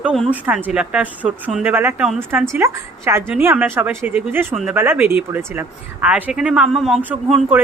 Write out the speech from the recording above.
অনুষ্ঠান ছিল, একটা সন্ধেবেলা একটা অনুষ্ঠান ছিল, তার জন্যই আমরা সবাই সেজে গুজে সন্ধেবেলা বেরিয়ে পড়েছিলাম। আর সেখানে মাম্মাম অংশগ্রহণ করে।